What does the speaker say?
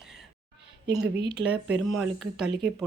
எங்கள் வீட்டில் பெருமாளுக்கு தளிகை.